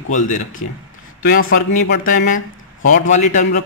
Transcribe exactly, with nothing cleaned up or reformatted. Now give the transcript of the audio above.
Equal दे रखी है। तो यहाँ फ़र्क नहीं पड़ता है, मैं हॉट वाली टर्म।